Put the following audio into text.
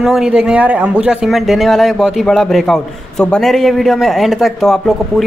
हम लोग नहीं देखने यार, अंबुजा सीमेंट देने वाला है बहुत ही बड़ा ब्रेकआउट। सो बने रहिए वीडियो में एंड तक, तो आप लोग को पूरी।